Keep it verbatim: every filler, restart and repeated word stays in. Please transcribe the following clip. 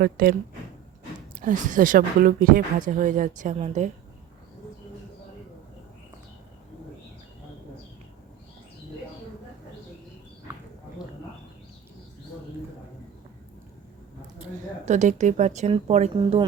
আস্তে আস্তে সবগুলো পিঠে ভাজা হয়ে যাচ্ছে আমাদের। তো দেখতেই পাচ্ছেন পরে কিন্তু।